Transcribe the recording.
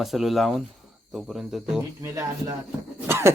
मसालो लावून तोपर्यंत तो मीठ मेला आणला आता.